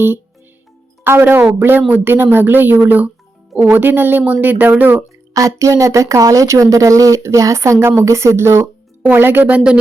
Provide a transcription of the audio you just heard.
ಅವರ ಒಬ್ಳೆ ಮುದ್ದಿನ ಮಗಳು ಇವಳು. ಓದಿನಲ್ಲಿ ಮುಂದಿದ್ದವಳು ಅತ್ಯುನ್ನತ ಕಾಲೇಜ್ ಒಂದರಲ್ಲಿ ವ್ಯಾಸಂಗ ಮುಗಿಸಿದ್ಲು. ಒಳಗೆ ಬಂದು.